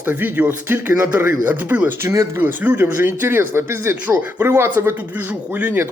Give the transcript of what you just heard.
Відео, скільки надарили, отбилось чи не отбилось. Людям же интересно, пиздец, що, врываться в эту движуху или нет?